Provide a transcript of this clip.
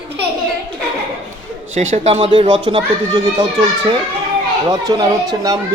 সেই সাথে আমাদের রচনা প্রতিযোগিতাও চলছে। রচনার হচ্ছে নাম।